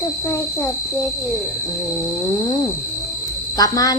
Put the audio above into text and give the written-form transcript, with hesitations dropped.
ไปกับเบบี กลับมา